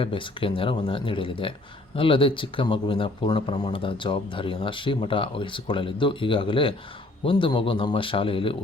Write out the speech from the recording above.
ಅಭ್ಯಾಸಕ್ಕೆ ನೆರವನ್ನು ನೀಡಲಿದೆ. ಅಲ್ಲದೆ ಚಿಕ್ಕ ಮಗುವಿನ ಪೂರ್ಣ ಪ್ರಮಾಣದ ಜವಾಬ್ದಾರಿಯನ್ನು ಶ್ರೀಮಠ ವಹಿಸಿಕೊಳ್ಳಲಿದ್ದು, ಈಗಾಗಲೇ ಒಂದು ಮಗು ನಮ್ಮ ಶಾಲೆಯಲ್ಲಿ.